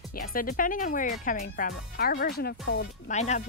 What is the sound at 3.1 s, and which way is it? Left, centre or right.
Speech, left.